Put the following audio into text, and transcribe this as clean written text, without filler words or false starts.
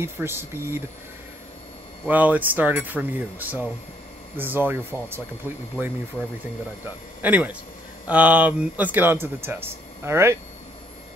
For Speed, well, it started from you, so this is all your fault, so I completely blame you for everything that I've done. Anyways, let's get on to the test. All right?